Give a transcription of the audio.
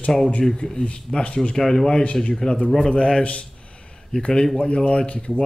Told you his master was going away. He said you could have the run of the house, you can eat what you like, you can.